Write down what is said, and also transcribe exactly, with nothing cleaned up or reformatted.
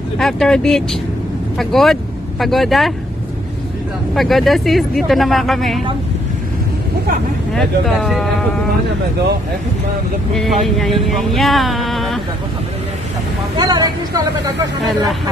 After beach. Pagod. Pagoda. Pagoda sis, dito naman kami. Ito. Yan, yan, yan, yan. Ela.